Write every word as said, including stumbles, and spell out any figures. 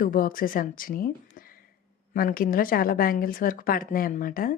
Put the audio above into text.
Two boxes వచ్చినాయి. మనకి ఇందులో చాలా బ్యాంగిల్స్ వరకు పడుతున్నాయి అన్నమాట.